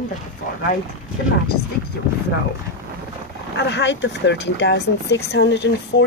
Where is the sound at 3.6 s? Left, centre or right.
Left.